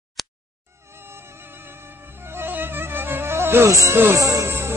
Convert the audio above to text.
دوس دوس.